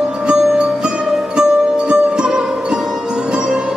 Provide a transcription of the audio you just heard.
(no speech)